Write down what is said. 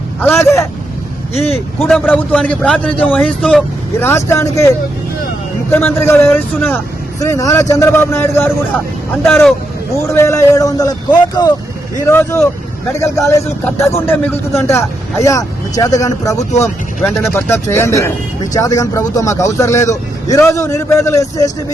అలాగే ఈ కూటమి ప్రభుత్వానికి ప్రాతినిధ్యం వహిస్తూ ఈ రాష్ట్రానికి ముఖ్యమంత్రిగా వ్యవహరిస్తున్న శ్రీ నారా చంద్రబాబు నాయుడు గారు కూడా అంటారు, 3,700 కోట్లు ఈరోజు మెడికల్ కాలేజీలు కట్టకుంటే మిగులుతుందంట. అయ్యా, మీ చేతగాని ప్రభుత్వం వెంటనే బర్తరఫ్ చేయండి. మీ చేతగాని ప్రభుత్వం మాకు అవసరం లేదు. ఈరోజు నిరుపేదలు ఎస్సీ, ఎస్టీ.